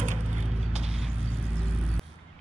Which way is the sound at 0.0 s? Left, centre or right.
Right.